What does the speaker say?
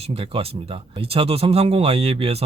될 것 같습니다. 이 차도 330i에 비해서.